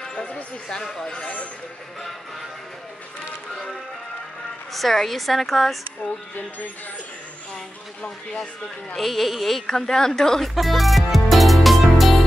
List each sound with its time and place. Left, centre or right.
1.2 s speech: left
4.7 s a woman's voice: centre
6.0 s speech: left
8.9 s a woman's voice: centre
9.7 s a woman's voice: centre
10.4 s music: centre